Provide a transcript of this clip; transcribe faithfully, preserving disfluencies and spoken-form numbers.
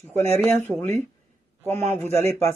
Tu connais rien sur lui, comment vous allez passer?